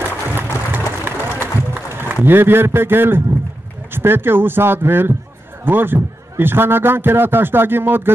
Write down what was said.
Եվ երբեք էլ չպետք է հուսահատվել, որ իշխանական գերադաշտակի մոտ։